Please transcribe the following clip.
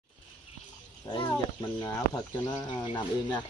Để con vịt mình ảo thuật cho nó nằm im nha.